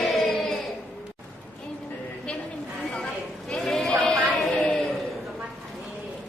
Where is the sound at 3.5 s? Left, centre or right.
Centre.